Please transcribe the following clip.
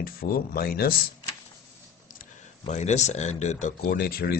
4 minus, and the coordinate here.